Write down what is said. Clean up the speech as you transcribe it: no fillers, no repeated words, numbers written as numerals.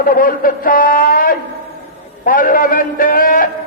বলতে চাই, পার্লামেন্টে।